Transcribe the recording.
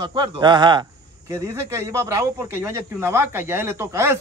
Me acuerdo. Ajá. Que dice que iba bravo porque yo inyecté una vaca y a él le toca eso.